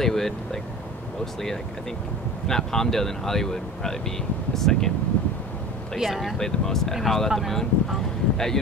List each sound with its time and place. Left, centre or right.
0.0 s speech: centre
5.2 s wind: left
5.9 s speech: centre
6.3 s speech: centre